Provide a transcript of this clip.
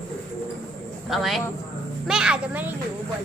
เอาไหม แม่อาจจะไม่ได้อยู่อุบล